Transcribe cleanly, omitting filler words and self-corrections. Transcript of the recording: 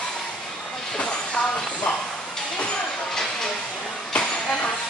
Come on.